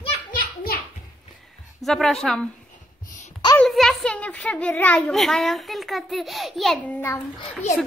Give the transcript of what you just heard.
Nie, nie, nie. Zapraszam. Elza się nie przebierają, mają tylko ty jedną.